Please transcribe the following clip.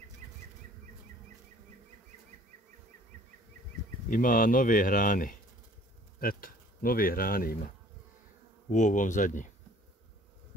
Ima nove hrane. Eto, nove hrane ima. U ovom zadnjem.